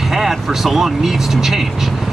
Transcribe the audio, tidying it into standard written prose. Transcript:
Had for so long needs to change.